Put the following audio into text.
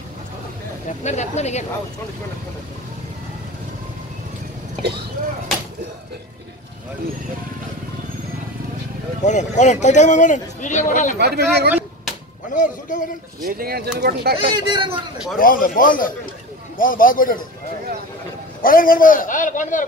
బాగుంది బాగుంది బాగుంది, బాగా కొట్టాడు. కొట్టండి.